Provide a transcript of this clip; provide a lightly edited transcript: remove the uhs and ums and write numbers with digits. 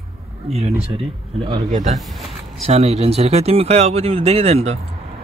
हिरोनी छोरी अनि अर्को यता सानो हिरोनी छोरी। खै तिमी, खै अब तिमी त देखिँदैन त।